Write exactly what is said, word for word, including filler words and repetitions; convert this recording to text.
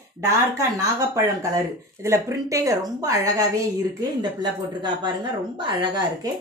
டார்க்காக நாகப்பழம் கலரு. இதில் பிரிண்டே ரொம்ப அழகாகவே இருக்குது. இந்த பிள்ளை போட்டிருக்கா பாருங்க, ரொம்ப அழகாக இருக்குது.